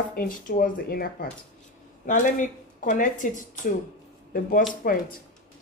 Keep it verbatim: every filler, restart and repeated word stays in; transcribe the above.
Inch towards the inner part. Now let me connect it to the bust point.